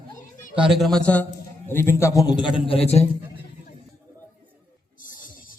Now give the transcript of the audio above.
कार्यक्रमाचा रिबीन कापून उद्घाटन करायचं आहे.